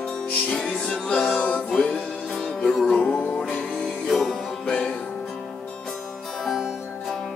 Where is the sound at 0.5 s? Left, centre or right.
Centre.